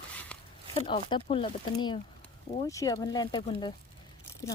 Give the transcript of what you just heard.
เพิ่นออกแต่พุ่นแล้วบัดตานี้โอ้ยเชื่อเพิ่นแล่นไปพุ่นเลยพี่น้อง.